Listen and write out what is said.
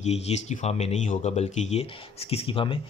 ये यीस्ट की फॉर्म में नहीं होगा, बल्कि ये किसकी फॉर्म में?